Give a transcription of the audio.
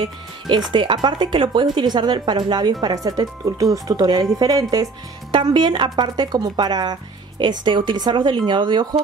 Aparte que lo puedes utilizar para los labios para hacerte tus tutoriales diferentes. También aparte como para utilizar los delineadores de ojo.